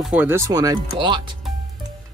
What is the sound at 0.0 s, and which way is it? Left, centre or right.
Speech, centre.